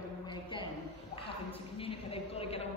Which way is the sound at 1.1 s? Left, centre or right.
Centre.